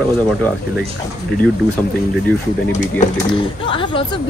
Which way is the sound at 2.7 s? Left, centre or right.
Left.